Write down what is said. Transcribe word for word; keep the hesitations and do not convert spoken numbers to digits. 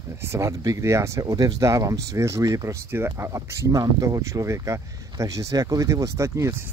svatby, kdy já se odevzdávám, svěřuji prostě a, a přijímám toho člověka, takže se jako by ty ostatní věci.